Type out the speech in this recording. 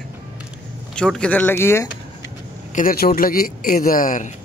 चोट किधर लगी है? किधर चोट लगी? इधर।